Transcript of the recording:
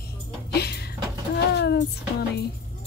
Oh, that's funny.